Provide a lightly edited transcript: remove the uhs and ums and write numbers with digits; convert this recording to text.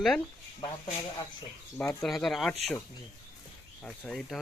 72,800। 72,800। আচ্ছা, এটা।